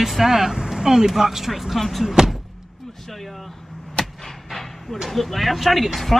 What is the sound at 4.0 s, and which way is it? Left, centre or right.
Vehicle, left.